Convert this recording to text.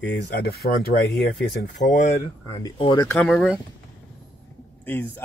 is at the front right here facing forward, and the other camera is